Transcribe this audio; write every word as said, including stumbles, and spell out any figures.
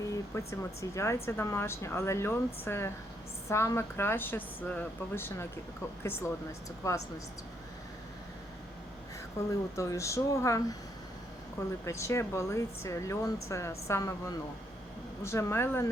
І потім оці яйця домашні, але льон — це саме краще з повишеною кислотністю, квасністю. Коли ото изжога, коли пече, болить, льон — це саме воно. Уже мелене.